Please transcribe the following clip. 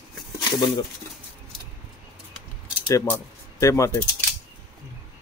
तो बंद कर, टेप मारो, टेप मार, टेप।